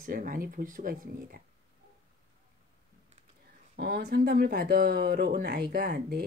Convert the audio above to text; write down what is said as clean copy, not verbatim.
많이 볼 수가 있습니다. 상담을 받으러 온 아이가 네.